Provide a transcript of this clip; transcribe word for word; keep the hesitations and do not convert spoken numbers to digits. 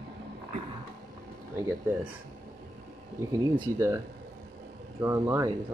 I get this. You can even see the drawn lines.